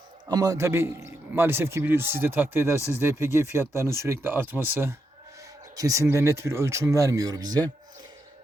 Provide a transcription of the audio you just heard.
Ama tabii maalesef ki biliyorsunuz, siz de takdir edersiniz, LPG fiyatlarının sürekli artması kesin ve net bir ölçüm vermiyor bize.